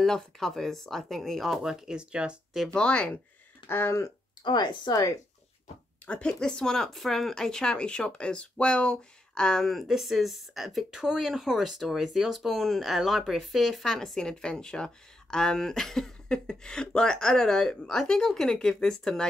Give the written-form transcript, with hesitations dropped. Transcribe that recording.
Love the covers. I think the artwork is just divine. All right, so I picked this one up from a charity shop as well. This is Victorian Horror Stories, the Usborne Library of Fear, Fantasy and Adventure. Like, I don't know. I think I'm going to give this to Nathan.